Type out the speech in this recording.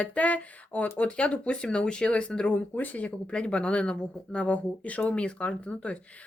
Те. От я, допустим, научилась на другому курсі, як купляти банани на вагу. І що ви мені скажете? Ну, то есть,